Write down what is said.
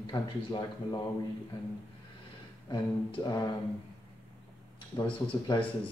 Countries like Malawi and those sorts of places.